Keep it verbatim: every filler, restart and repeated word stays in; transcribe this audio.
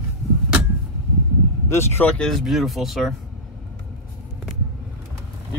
This truck is beautiful, sir.